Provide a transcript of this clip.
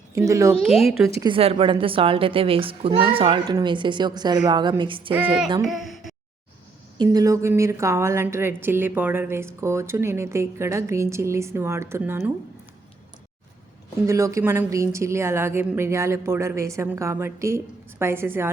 ఇందులోకి రుచికి సరిపడంత సాల్ట్ అయితే వేసుకుందాం. సాల్ట్ని వేసేసి ఒకసారి బాగా మిక్స్ చేసేద్దాం. ఇందులోకి మీరు కావాలంటే red chilli powder వేసుకోవచ్చు. నేనైతే ఇక్కడ గ్రీన్ చిల్లీస్ని వాడుతున్నాను. ఇందులోకి మనం గ్రీన్ చిల్లీ అలాగే మిరియాల పౌడర్ వేసాం కాబట్టి స్పైసెస్.